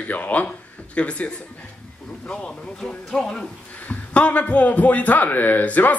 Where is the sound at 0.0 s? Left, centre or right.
Left.